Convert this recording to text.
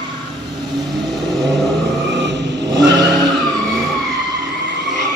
(no speech)